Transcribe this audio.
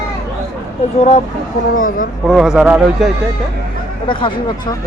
জোড়া 15,000। 15,000। আর ওইটা এটা এটা? এটা খাসি বাচ্চা।